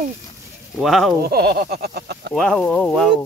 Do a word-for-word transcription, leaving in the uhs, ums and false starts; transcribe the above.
Wow. Wow, oh, wow.